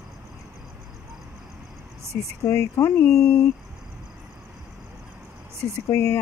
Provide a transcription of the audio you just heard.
Sisikoy Connie. Sisikoy.